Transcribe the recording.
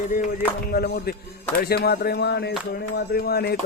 देव जय मंगलमूर्ती, दर्शन मात्रे माने, सोने मात्रे माने.